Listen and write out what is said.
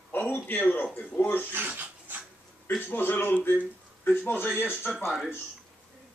Południe Europy, Włosi, być może Londyn, być może jeszcze Paryż.